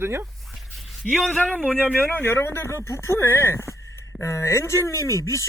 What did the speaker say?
이 현상은 뭐냐면은 여러분들 그 부품에 엔진 미미,